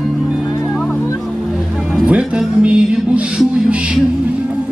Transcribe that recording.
В этом мире бушующем.